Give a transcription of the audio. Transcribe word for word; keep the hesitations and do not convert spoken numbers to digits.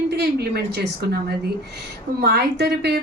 Implement చేసుకున్నాం. అది మా ఇద్దరి పేరు.